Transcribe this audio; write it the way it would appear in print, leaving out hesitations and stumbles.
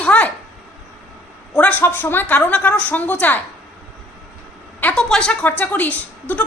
হয়? ওরা সব সময় কারো না কারো সঙ্গ চায়। এত পয়সা খরচা করিস, দুটো।